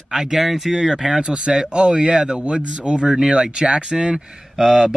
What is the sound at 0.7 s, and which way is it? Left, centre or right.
Speech, right.